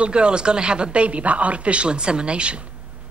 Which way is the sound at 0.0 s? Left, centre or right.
Right.